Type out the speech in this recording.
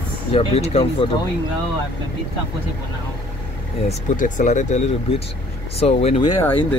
You're a bit Everything is comfortable. going well. I'm a bit comfortable now. Yes, put accelerator a little bit. So when we are in the